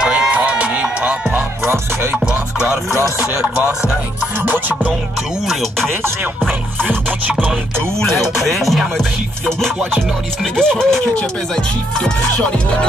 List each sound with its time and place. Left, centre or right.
0.0 s a sound: centre
1.6 s music: right
2.1 s music: centre
4.4 s music: right
5.5 s music: centre
8.5 s music: centre
10.4 s speech: centre